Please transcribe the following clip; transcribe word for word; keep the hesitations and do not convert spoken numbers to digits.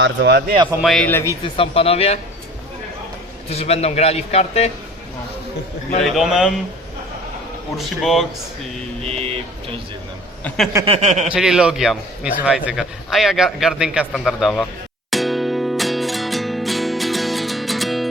Bardzo ładnie, a po mojej lewicy są panowie, którzy będą grali w karty. Miraidonem, Urshibox i... I czymś dziwnym. Czyli Lugią, nie słuchajcie go. A ja ga- gardynka standardowo.